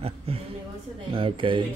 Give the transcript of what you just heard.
Un negocio de Ok.